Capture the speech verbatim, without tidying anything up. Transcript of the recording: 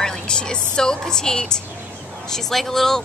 She is so petite. She's like a little